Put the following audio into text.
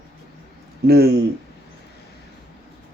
หนึ่ง